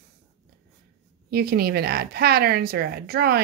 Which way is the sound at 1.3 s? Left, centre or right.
Right.